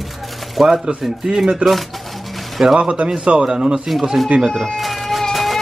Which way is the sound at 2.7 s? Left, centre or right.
Right.